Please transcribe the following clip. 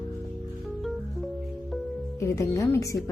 ఈ విధంగా మిక్సీ.